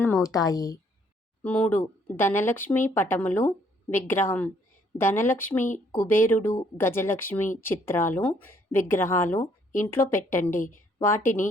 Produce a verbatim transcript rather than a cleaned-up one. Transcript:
అవుతాయి. మూడు ధనలక్ష్మి పటములు, విగ్రహం. ధనలక్ష్మి, కుబేరుడు, గజలక్ష్మి చిత్రాలు, విగ్రహాలు ఇంట్లో పెట్టండి. వాటిని.